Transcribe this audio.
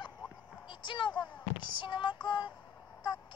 1の5の岸沼くんだっけ。